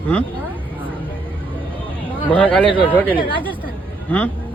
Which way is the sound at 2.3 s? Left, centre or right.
Centre.